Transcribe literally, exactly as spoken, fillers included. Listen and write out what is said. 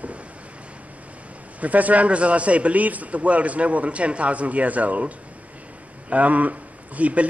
Professor Andrews, as I say, believes that the world is no more than ten thousand years old. Um, he believes